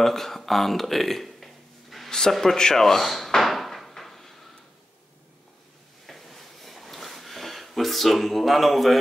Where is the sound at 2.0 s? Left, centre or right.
Centre.